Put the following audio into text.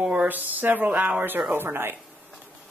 For several hours or overnight.